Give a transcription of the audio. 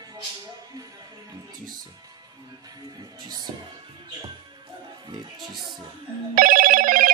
Letícia, Letícia, Letícia.